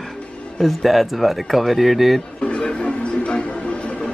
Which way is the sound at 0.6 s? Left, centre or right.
Centre.